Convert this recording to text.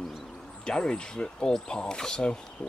garage for all parts. So